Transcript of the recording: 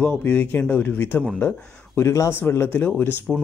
ഉപയോഗിക്കേണ്ട ഒരു വിധമുണ്ട്. ഒരു ഗ്ലാസ് വെള്ളത്തിൽ ഒരു സ്പൂൺ.